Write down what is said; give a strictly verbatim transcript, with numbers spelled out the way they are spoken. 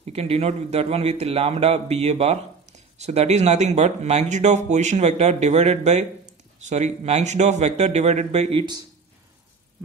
You can denote that one with lambda B A bar. So that is nothing but magnitude of position vector divided by, sorry, magnitude of vector divided by its